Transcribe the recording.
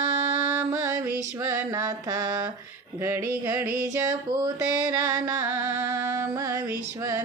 नाम विश्वनाथा, घडी घडी जपू तेरा नाम. विश्व.